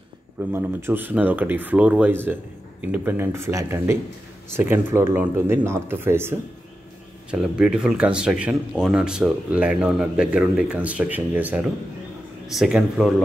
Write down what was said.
ఇప్పుడు మనం చూస్తున్నది ఒకటి floor wise independent flat అండి. సెకండ్ ఫ్లోర్లో ఉంటుంది, నార్త్ ఫేస్. చాలా beautiful construction. Owners, land owner దగ్గరుండి కన్స్ట్రక్షన్ చేశారు. సెకండ్ ఫ్లోర్లో.